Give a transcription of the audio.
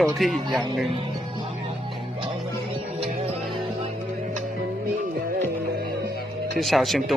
ที่อีกอย่างหนึ่ง ที่ชาวเชียงตุง